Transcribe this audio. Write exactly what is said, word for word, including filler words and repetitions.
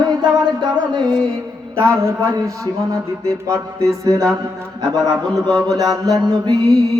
হয়ে যাওয়ার কারণে তার বাড়ির সীমানা দিতে পারতেছে না। আবার আবুল বাবা বলে, আল্লাহর নবী।